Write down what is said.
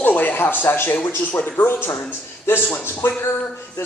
Away a half sashay, which is where the girl turns. This one's quicker.